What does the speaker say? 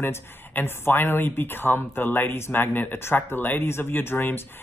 And finally become the ladies magnet, attract the ladies of your dreams.